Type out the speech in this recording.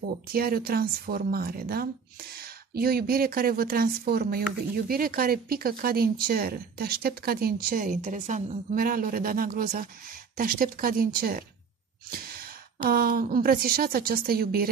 8, iar o transformare, da? E o iubire care vă transformă, e o iubire care pică ca din cer. Te aștept ca din cer, interesant, cum era Loredana Groza, te aștept ca din cer. Îmbrățișați această iubire.